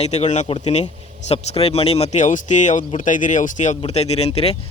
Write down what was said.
ಮಾಹಿತಿಗಳನ್ನ ಕೊಡ್ತೀನಿ, ಸಬ್ಸ್ಕ್ರೈಬ್ ಮಾಡಿ. ಮತ್ತು ಔಷಧಿ ಯಾವ್ದು ಬಿಡ್ತಾಯಿದ್ದೀರಿ, ಔಷಧಿ ಯಾವ್ದು ಬಿಡ್ತಾಯಿದ್ದೀರಿ ಅಂತೀರಿ.